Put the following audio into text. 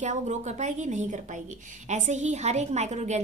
क्या वो ग्रो कर पाएगी? नहीं कर पाएगी। ऐसे ही हर एक माइक्रो।